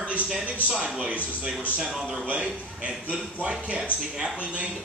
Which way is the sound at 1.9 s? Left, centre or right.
Centre.